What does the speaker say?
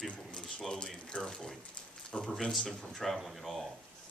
People to move slowly and carefully, or prevents them from traveling at all.